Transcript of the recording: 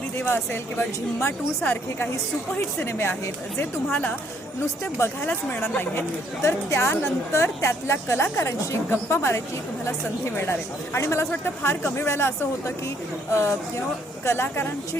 देवा असेल किंवा झिम्मा 2 सारखे काही सुपरहिट सिनेमे आहेत जे तुम्हाला नुसते बघायलाच मिळणार नाही आहेत, तर त्यानंतर त्यातल्या कलाकारांशी गप्पा मारायची तुम्हाला संधी मिळणार आहे. आणि मला असं वाटतं फार कमी वेळेला असं होतं की कलाकारांची.